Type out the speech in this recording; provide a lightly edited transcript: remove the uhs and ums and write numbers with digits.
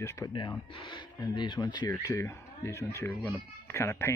Just put down, and these ones here too. These ones here, we're going to kind of paint.